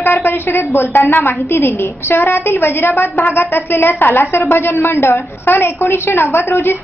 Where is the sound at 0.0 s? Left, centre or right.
Left.